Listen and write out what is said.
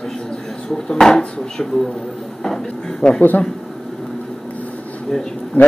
Очень интересно. Сколько там яиц вообще было в этом? По вкусу? Горячий.